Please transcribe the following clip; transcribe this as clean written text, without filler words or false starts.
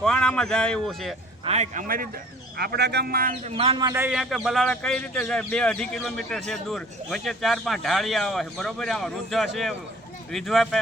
કોણ આમાં જાય એવું છે? આ અમારી આપણા ગામમાં માંડ માંડ આવી કે બલાળા કઈ રીતે જાય? 2-2.5 કિલોમીટર છે દૂર, વચ્ચે 4-5 ઢાળિયા આવે છે, બરોબર? આમાં વૃદ્ધા છે, વિધવા.